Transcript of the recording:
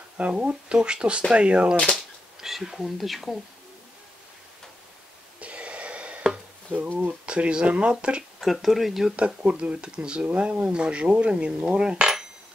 А вот то, что стояло. Секундочку. Вот резонатор, который идет аккордовый, так называемый мажоры, миноры.